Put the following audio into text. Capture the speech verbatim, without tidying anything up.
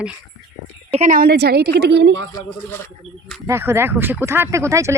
এখানে আমাদের ঝাড়, এইটা কি জানি। দেখো দেখো, সে কোথা থেকে কোথায় চলে।